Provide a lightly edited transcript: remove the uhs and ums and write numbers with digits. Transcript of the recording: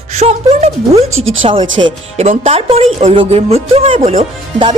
সম্পূর্ণ ভুল চিকিৎসা হয়েছে এবং তারপরেই ওই রোগীর মৃত্যু হয় বলেও দাবি।